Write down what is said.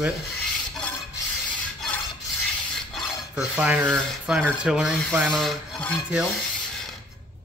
It for finer tillering, finer detail.